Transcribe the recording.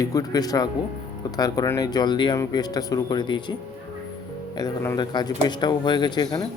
Liquid paste রাখবো, তো তার কারণে জল দিয়ে আমি পেস্টটা শুরু করে দিয়েছি। এই দেখুন, আমাদের কাজু পেস্টটাও হয়ে গেছে এখানে।